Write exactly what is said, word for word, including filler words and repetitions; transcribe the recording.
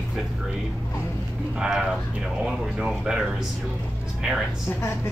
Fifth grade. Um, you know, only way we know him better is your his parents.